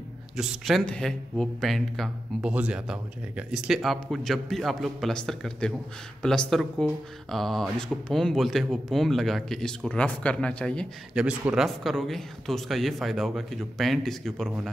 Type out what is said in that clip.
जो स्ट्रेंथ है वो पेंट का बहुत ज़्यादा हो जाएगा। इसलिए आपको जब भी आप लोग प्लास्टर करते हो, प्लास्टर को जिसको फोम बोलते हैं वो फोम लगा के इसको रफ़ करना चाहिए। जब इसको रफ़ करोगे तो उसका ये फ़ायदा होगा कि जो पेंट इसके ऊपर होना।